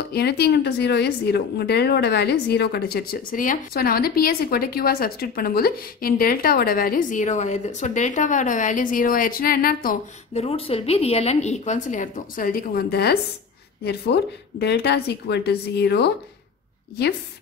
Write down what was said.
Anything into 0 is 0. உங்கள் டெல்லோட value 0 கிடச்சிருச்சு, சரியா? ஸோ நான் வந்து PS equal to QR substitute பண்ணும்போது என் டெல்டாவோட வேல்யூ 0 ஆயிடுது. ஸோ டெல்டாவோட வேல்யூ 0 ஆயிடுச்சுன்னா என்ன அர்த்தம்? The roots will be real and equal சொல்லி அர்த்தம். ஸோ எழுதிக்கோங்க, thus therefore delta is equal to 0 if.